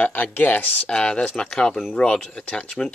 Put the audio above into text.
I guess there's my carbon rod attachment.